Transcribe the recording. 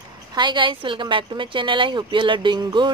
Hi guys, welcome back to my channel. I hope you all are doing good.